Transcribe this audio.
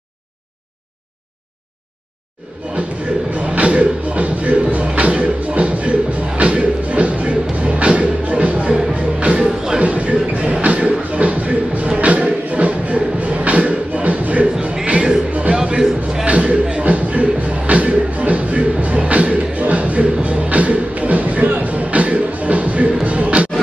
So knees, pelvis, chest, head.